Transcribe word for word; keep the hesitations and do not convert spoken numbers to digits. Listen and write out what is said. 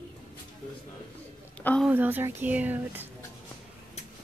That's nice. Oh, those are cute.